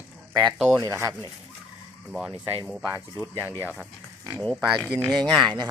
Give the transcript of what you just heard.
แปดโตนี่แหละครับนี่ บ่อนี่ใส่หมูป่าสิดุดอย่างเดียวครับ หมูป่ากินง่ายๆนะครั